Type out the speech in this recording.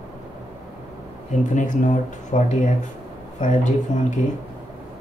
Infinix Note 40X 5G phone की।